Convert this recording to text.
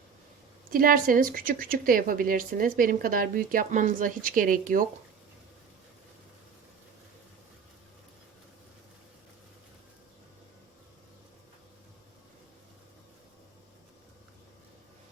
Dilerseniz küçük küçük de yapabilirsiniz. Benim kadar büyük yapmanıza hiç gerek yok.